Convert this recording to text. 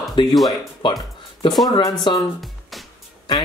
The UI part. The phone runs on